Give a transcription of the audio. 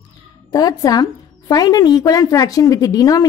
Third sum, find an equivalent fraction with the denominator.